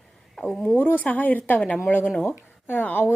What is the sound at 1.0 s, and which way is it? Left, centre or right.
Speech, left.